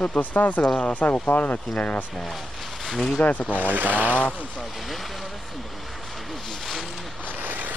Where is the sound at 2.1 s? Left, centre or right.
Centre.